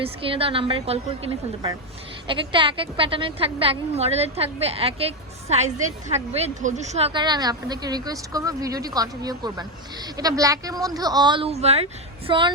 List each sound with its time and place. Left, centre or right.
0.2 s a woman's voice: centre